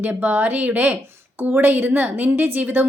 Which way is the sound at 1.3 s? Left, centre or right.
Right.